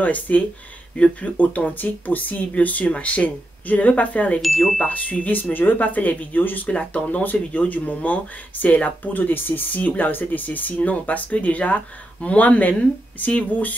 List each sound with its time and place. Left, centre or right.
0.0 s speech: left